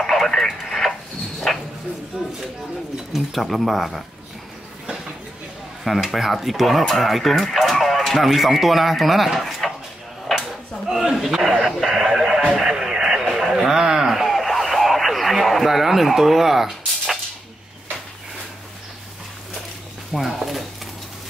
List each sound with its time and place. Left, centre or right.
0.0 s radio: centre
1.5 s bow-wow: centre
2.1 s speech: right
3.1 s speech: centre
5.9 s speech: centre
10.3 s a sound: centre
10.9 s a sound: centre
11.1 s chuckle: centre
11.5 s a sound: centre
12.4 s radio: centre
12.6 s radio: centre
20.2 s speech: centre